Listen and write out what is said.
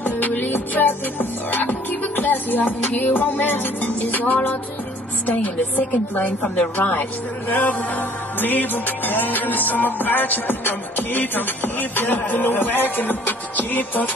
Really attractive, or I can keep it classy, I can get romantic. It's all up to you. Stay in the second lane from the right. Leave 'em, and it's on my about you. I'ma keep it, keep it. In the wagon, put the Jeep up.